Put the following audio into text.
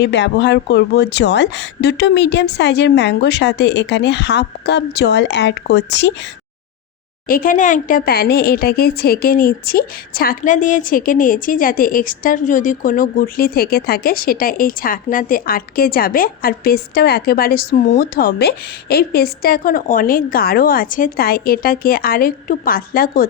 ব্যবহার করব জল। দুটো মিডিয়াম সাইজের ম্যাঙ্গোর সাথে এখানে হাফ কাপ জল অ্যাড করছি। এখানে একটা প্যানে এটাকে ছেঁকে নিচ্ছি, ছাঁকনা দিয়ে ছেঁকে নিয়েছি যাতে এক্সট্রা যদি কোনো গুটলি থেকে থাকে সেটা এই ছাঁকনাতে আটকে যাবে আর পেস্টটাও একেবারে স্মুথ হবে। এই পেস্টটা এখন অনেক গাঢ় আছে, তাই এটাকে আরেকটু পাতলা করতে।